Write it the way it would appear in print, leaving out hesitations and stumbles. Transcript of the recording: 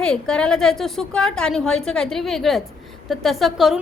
आहे, करायला जायचं सुकट आणि व्हायचं काहीतरी वेगळंच. तर तसं करून.